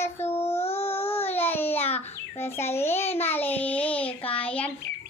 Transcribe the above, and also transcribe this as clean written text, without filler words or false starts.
റസൂലല്ലാഹ് വസല്ലം അലൈക.